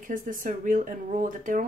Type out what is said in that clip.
Because they're so real and raw that they're